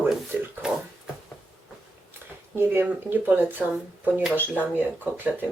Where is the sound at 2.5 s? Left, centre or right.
Right.